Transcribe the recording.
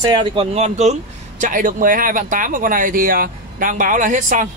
Xe thì còn ngon cứng, chạy được 12 vạn 8 mà con này thì đang báo là hết xăng.